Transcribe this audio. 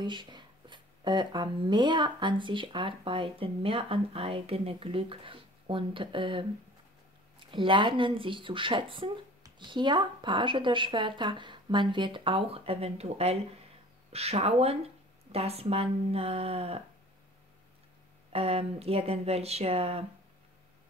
Mehr an sich arbeiten, mehr an eigenem Glück und lernen, sich zu schätzen. Hier, Page der Schwerter, man wird auch eventuell schauen, dass man irgendwelche